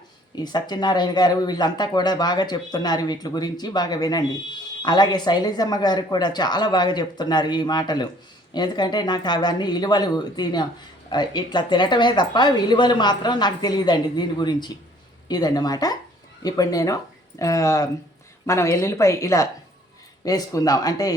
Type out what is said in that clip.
ఈ సత్యనారాయణ గారు వీళ్ళంతా కూడా బాగా చెప్తున్నారు వీటి గురించి, బాగా వినండి. అలాగే శైలజమ్మ గారు కూడా చాలా బాగా చెప్తున్నారు ఈ మాటలు. ఎందుకంటే నాకు అవన్నీ విలువలు ఇట్లా తినటమే తప్ప విలువలు మాత్రం నాకు తెలియదండి దీని గురించి. ఇదన్నమాట. ఇప్పుడు నేను మనం ఎల్లుల్లిపాయ ఇలా వేసుకుందాం. అంటే.